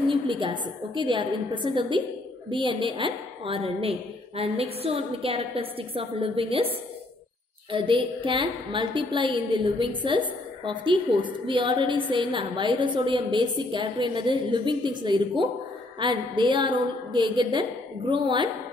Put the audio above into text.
Nucleic acid. Okay, they are in present of the DNA and RNA. And next one, the characteristics of living is they can multiply in the living cells of the host. We already say na virus உடைய basic character என்னது? Living thingsல இருக்கும் and they get the grow and